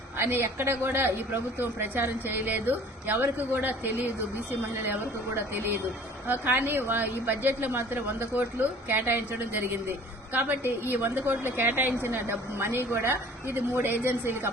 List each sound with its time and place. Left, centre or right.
0.2 s a woman's voice: right
5.4 s a woman's voice: right
8.4 s a woman's voice: right
12.0 s a woman's voice: right